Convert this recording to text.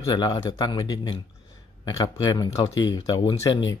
เสร็จแล้วอาจจะตั้งไว้นิดนึง นะครับ เพื่อให้มันเข้าที่แต่วุ้นเส้นนี่